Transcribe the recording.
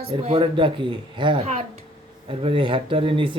এরপরেরটা কি? Had. Had. এরপরে হ্যাডটারে নিচে।